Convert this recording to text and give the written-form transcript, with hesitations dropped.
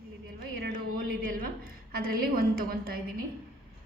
ಇದೆಯಲ್ವ, ಎರಡು ಹೋಲ್ ಇದೆಯಲ್ವ, ಅದರಲ್ಲಿ ಒಂದು ತೊಗೊತಾ ಇದ್ದೀನಿ.